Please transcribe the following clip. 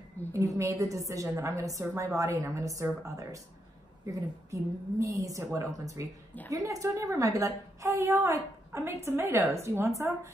and you've made the decision that I'm going to serve my body and I'm going to serve others, you're going to be amazed at what opens for you. Yeah. Your next door neighbor might be like, hey, yo, I make tomatoes. Do you want some?